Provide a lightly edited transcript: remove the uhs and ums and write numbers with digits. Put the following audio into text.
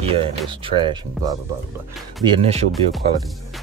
And it's trash and blah, blah, blah, blah. The initial build quality.